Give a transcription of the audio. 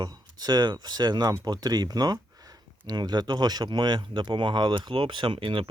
Це все нам потрібно для того, щоб ми допомагали хлопцям і не